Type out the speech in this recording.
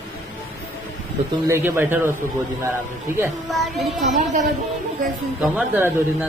तो तुम लेके बैठे रहो उसको गोदी में आराम से, ठीक है? मेरी कमर दर्द हो गई। कमर दर्द हो रही ना।